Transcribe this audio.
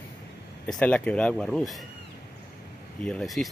Esta es la quebrada Guarruz y resiste.